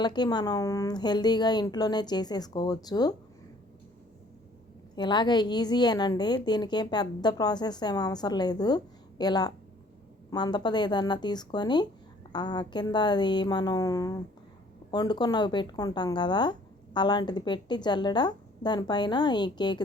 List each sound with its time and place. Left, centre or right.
0.0 s speech: centre
4.9 s speech: centre